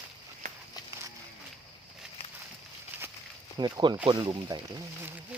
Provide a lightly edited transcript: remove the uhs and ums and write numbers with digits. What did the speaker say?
เงิดคนก้นหลุมได้เด้